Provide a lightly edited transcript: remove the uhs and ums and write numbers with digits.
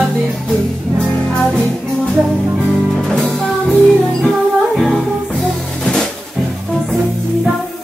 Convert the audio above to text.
Avait peu à découvert parmi les travailleurs dans ce petit.